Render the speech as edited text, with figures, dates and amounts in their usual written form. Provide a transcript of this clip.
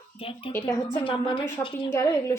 এটা হচ্ছে মাম্মামের শপিং গেল এগুলো।